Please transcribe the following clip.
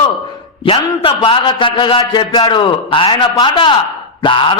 ఎంత బాగా చక్కగా చెప్పాడు. ఆయన పాట. దాదాపు.